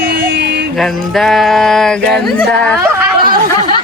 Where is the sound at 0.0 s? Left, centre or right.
Right.